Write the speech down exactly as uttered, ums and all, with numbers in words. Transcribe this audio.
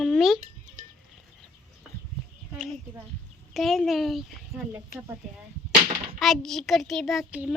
Mummy. काय म्हणते बा? काय नाही. चालल्यात चपात्या. आजी करते भाकरी.